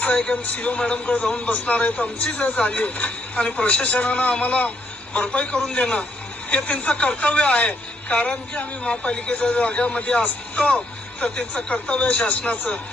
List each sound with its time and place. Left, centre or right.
0.0 s speech: left